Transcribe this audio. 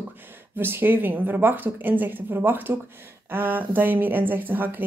Verschuivingen, verwacht ook inzichten, verwacht ook dat je meer inzichten gaat krijgen.